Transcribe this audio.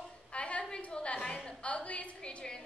I have been told that I am the ugliest creature in